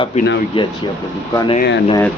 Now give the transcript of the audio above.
આપીને આવી ગયા છીએ આપણે દુકાને અને.